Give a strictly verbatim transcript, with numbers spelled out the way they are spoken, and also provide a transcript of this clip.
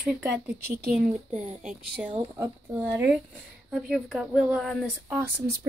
We've got the chicken with the eggshell up the ladder. Up here we've got Willa on this awesome spring.